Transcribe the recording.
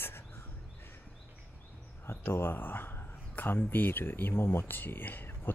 あとは、缶ビール、芋餅、ポ